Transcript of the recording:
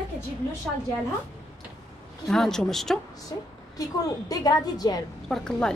كتجيب le châle ديالها. ها أنتم شفتوا. كيكون dégradé ديالو. تبارك الله.